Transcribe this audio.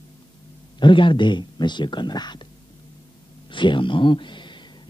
Regardez, monsieur Conrad. Fièrement,